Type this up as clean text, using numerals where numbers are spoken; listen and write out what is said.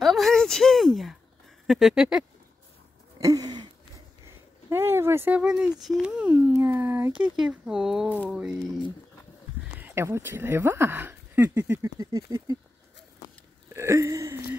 Ô, bonitinha! Ei, você é bonitinha! O que que foi? Eu vou te levar.